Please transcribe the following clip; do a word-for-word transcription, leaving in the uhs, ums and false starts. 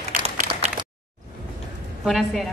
Buonasera.